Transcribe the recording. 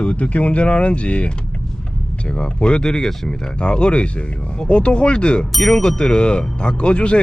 어떻게 운전하는지 제가 보여드리겠습니다. 다 얼어 있어요. 이거. 오토홀드 이런 것들은 다 꺼주세요.